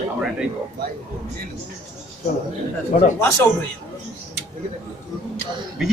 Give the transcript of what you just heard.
আমরা এটাই। Wash out হয়ে যাবে।